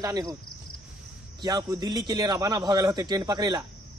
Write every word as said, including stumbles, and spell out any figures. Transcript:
नहीं हो क्या कोई दिल्ली के लिए रवाना भ गेल होते ट्रेन पकड़ेला।